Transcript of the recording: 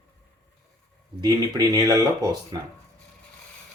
దీన్ని ఇప్పుడు ఈ నీళ్ళల్లో పోస్తున్నాను.